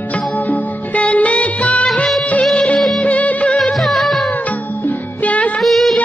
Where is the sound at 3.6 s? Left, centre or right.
Centre.